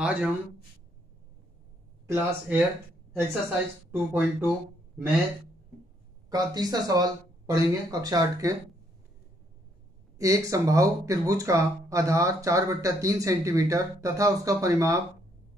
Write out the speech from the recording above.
आज हम class 8 exercise 2.2 math का तीसरा सवाल पढ़ेंगे कक्षा 8 के। एक समबाहु त्रिभुज का आधार 4/3 सेंटीमीटर तथा उसका परिमाप।